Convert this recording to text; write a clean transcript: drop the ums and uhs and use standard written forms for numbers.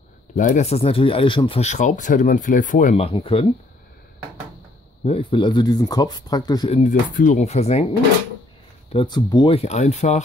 Leider ist das natürlich alles schon verschraubt, das hätte man vielleicht vorher machen können. Ne, ich will also diesen Kopf praktisch in dieser Führung versenken. Dazu bohre ich einfach.